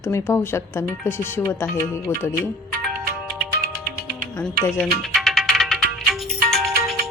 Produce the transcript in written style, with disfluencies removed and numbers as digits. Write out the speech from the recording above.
तुम्ही पाहू शकता मी कशी शिवत आहे ही गोधडी. आणि त्याच्या.